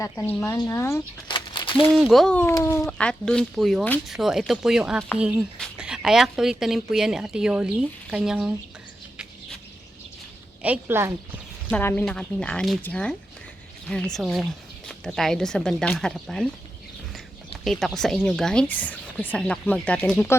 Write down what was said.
Tataniman ng munggo. At dun po yun. So, ito po yung aking, ay actually tanim po yan ni Ate Yoli. Kanyang eggplant. Marami na kami naani dyan. Yan, so, punta tayo doon sa bandang harapan. Papakita ko sa inyo guys kung saan ako magtatanim ko.